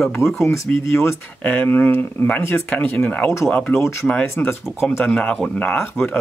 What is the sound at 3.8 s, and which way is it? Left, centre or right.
Speech, left.